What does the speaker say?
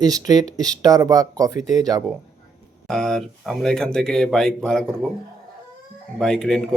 Street Starbuck কফিতে যাব। আর আমরা এখান থেকে বাইক ভাড়া করব, বাইক রেন্ট।